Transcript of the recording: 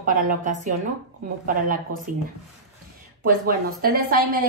Para la ocasión, ¿no? Como para la cocina. Pues bueno, ustedes ahí me